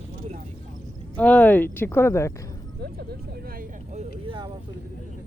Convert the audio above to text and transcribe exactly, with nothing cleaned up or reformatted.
এই ঠিক করে দেখ।